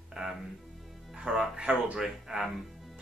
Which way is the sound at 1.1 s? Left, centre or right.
Centre.